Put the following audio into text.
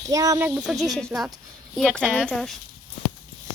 Ja mam jakby co 10 lat. I Oktawian Ja też. też.